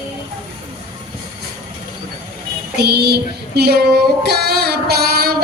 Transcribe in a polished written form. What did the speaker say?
లోకా.